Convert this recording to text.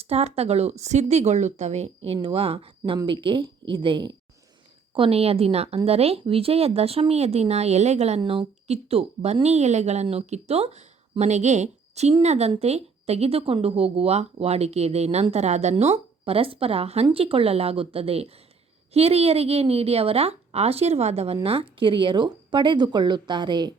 ಇಷ್ಟಾರ್ಥಗಳು ಸಿದ್ಧಿಗೊಳ್ಳುತ್ತವೆ ಎನ್ನುವ ನಂಬಿಕೆ ಇದೆ. ಕೊನೆಯ ದಿನ ಅಂದರೆ ವಿಜಯದಶಮಿಯ ದಿನ ಎಲೆಗಳನ್ನು ಕಿತ್ತು, ಬನ್ನಿ ಎಲೆಗಳನ್ನು ಕಿತ್ತು ಮನೆಗೆ ಚಿನ್ನದಂತೆ ತೆಗೆದುಕೊಂಡು ಹೋಗುವ ವಾಡಿಕೆ ಇದೆ. ನಂತರ ಅದನ್ನು ಪರಸ್ಪರ ಹಂಚಿಕೊಳ್ಳಲಾಗುತ್ತದೆ. ಹಿರಿಯರಿಗೆ ನೀಡಿ ಅವರ ಆಶೀರ್ವಾದವನ್ನು ಕಿರಿಯರು ಪಡೆದುಕೊಳ್ಳುತ್ತಾರೆ.